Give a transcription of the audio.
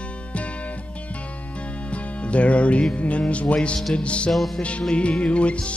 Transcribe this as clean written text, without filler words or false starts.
There are evenings wasted selfishly with